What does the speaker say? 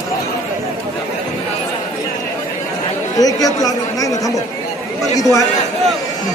एक येत लागत नाही ना, थांबव. किती आहे?